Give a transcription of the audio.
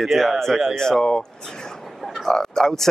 Yeah, exactly. So I would say.